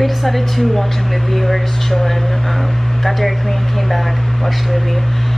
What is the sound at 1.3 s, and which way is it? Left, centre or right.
Speech, centre.